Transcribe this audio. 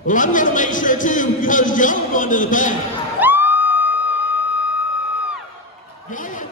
Well, I'm going to make sure too, because y'all are going to the back. Y'all are